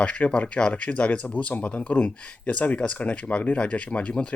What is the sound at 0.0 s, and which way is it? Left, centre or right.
Speech, left.